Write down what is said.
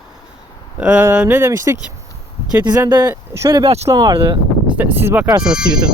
Ne demiştik? Catizen'de şöyle bir açıklama vardı. İşte siz bakarsınız Twitter'da.